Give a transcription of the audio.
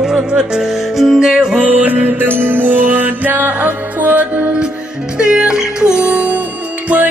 Nghe hồn từng mùa đã khuất, tiếng thu.